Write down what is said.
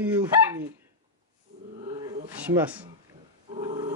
いうふうにします。